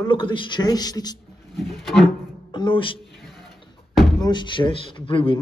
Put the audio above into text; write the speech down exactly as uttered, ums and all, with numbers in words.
Look at this chest, it's a nice, nice chest, ruined.